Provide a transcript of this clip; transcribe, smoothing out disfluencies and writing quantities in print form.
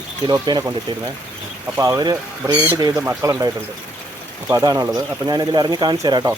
തിലോപ്പിയനെ കൊണ്ടിട്ടിരുന്നത്. അപ്പോൾ അവർ ബ്രീഡ് ചെയ്ത് മക്കളുണ്ടായിട്ടുണ്ട്. അപ്പോൾ അതാണുള്ളത്. അപ്പോൾ ഞാനിതിൽ ഇറങ്ങി കാണിച്ചു തരാം കേട്ടോ.